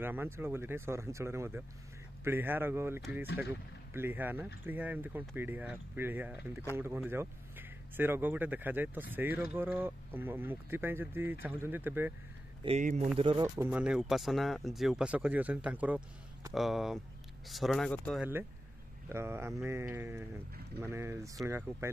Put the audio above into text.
ଗ୍ରାମାଞ୍ଚଳ ବୋଲି ନାହିଁ, ସହରାଞ୍ଚଳରେ ମଧ୍ୟ ପ୍ଳିହା ରୋଗ ବୋଲିକି ସେଟାକୁ ପ୍ଲିହା ନା ପ୍ଲିହା ଏମିତି କ'ଣ ପିଢ଼ିଆ ପିଢ଼ିଆ ଏମିତି କ'ଣ ଗୋଟେ କୁହନ୍ତି, ଯାଉ ସେ ରୋଗ ଗୋଟେ ଦେଖାଯାଏ। ତ ସେଇ ରୋଗର ମୁକ୍ତି ପାଇଁ ଯଦି ଚାହୁଁଛନ୍ତି, ତେବେ ଏଇ ମନ୍ଦିରର ମାନେ ଉପାସନା ଯିଏ ଉପାସକ ଯିଏ ଅଛନ୍ତି ତାଙ୍କର ଶରଣାଗତ ହେଲେ ଆମେ ମାନେ ଶୁଣିବାକୁ ପାଇଲେ।